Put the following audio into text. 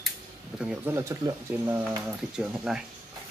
Một thương hiệu rất là chất lượng trên thị trường hiện nay.